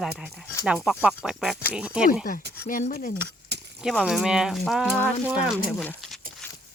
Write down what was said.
ตายตายตายดังปอกปอกแปกแปกเฮ็ด อุ้ยตายแม่นเบิดเลยนี่ เก็บเอาแม่แม่ป้าดคืองามแท้พุ่นน่ะ